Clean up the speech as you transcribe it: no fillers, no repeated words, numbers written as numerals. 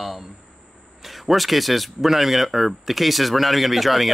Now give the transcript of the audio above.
Worst case is we're not even gonna, or the case is we're not even gonna be driving it.